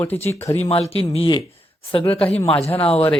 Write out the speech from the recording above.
प्रॉपर्टीची खरी मालकीण मी आहे. सगळं काही माझ्या नावावर आहे.